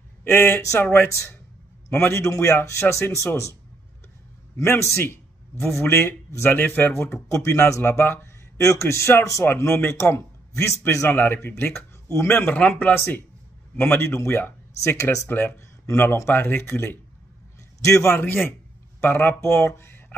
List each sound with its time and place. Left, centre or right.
0.2 s speech: left
0.9 s speech: left
4.6 s speech: left
4.9 s a sound: left
5.8 s speech: left
7.0 s speech: left
7.9 s speech: left
8.5 s speech: left
11.1 s speech: left
12.5 s speech: left
15.0 s speech: left
15.2 s speech: left
17.7 s speech: left